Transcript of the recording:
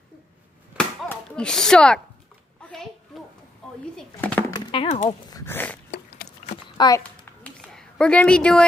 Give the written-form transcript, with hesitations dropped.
You suck. Okay. Oh, you think that? Ow. All right. We're going to be doing.